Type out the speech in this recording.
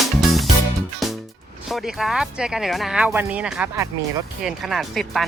สวัสดีครับ เจอกันอีกแล้วนะฮะวันนี้นะครับอาจมีรถเครนขนาด 10 ตัน